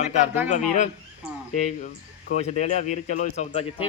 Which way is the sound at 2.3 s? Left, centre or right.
Left.